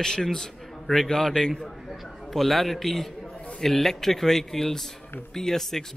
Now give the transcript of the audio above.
Questions regarding polarity, electric vehicles, BS6,